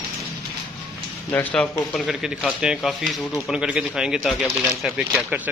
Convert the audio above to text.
Next आपको open करके दिखाते हैं, काफ़ी सूट ओपन करके दिखाएंगे ताकि आप design fabric check कर सकें।